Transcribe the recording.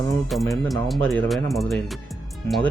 1998 November 20న మొదలైంది. మొదటి